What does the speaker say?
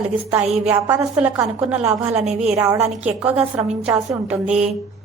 కలిగిస్తాయి. వ్యాపారస్తులకు అనుకున్న లాభాలనేవి రావడానికి ఎక్కువగా శ్రమించాల్సి ఉంటుంది.